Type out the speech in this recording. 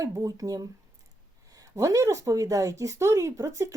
Майбутнім. Вони розповідають історію про.